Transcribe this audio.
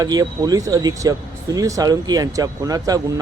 विभागीय पोलीस अधीक्षक सुनील साळुंके यांच्या खुनाचा गुन्हा.